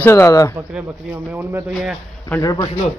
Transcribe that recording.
से ज़्यादा। बकरे बकरियों में, उनमें तो ये 100%।